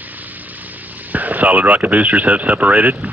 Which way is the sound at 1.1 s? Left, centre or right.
Right.